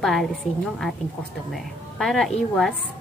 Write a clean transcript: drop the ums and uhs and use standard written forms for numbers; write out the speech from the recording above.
Paalisin yung ating customer para iwas.